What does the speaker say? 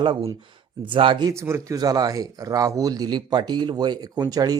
लागून जागीच मृत्यू झाला आहे. राहुल दिलीप पाटील, वय 39.